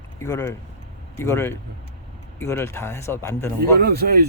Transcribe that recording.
이거를 다 해서 만드는 거. 이거는 사이즈.